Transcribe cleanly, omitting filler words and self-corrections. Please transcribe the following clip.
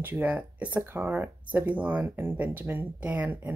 Judah, Issachar, Zebulon, and Benjamin, Dan and